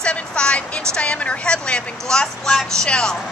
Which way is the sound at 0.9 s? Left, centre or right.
Centre.